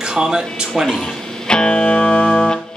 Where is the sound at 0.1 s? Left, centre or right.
Centre.